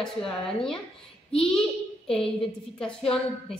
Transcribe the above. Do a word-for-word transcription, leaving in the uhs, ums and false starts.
Ciudadanía y eh, identificación de